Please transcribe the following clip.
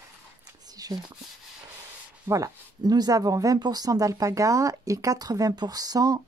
Voilà, nous avons 20% d'alpaga et 80%